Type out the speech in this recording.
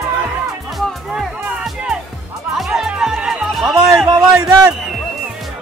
बाबा बाबा इधर।